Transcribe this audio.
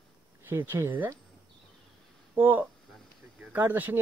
Çeyiz'de. O kardeşini.